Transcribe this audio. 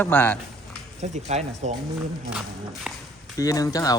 จักบาท ฉันสิขายน่ะ 25,000 ปีหนึ่งจั่งเอา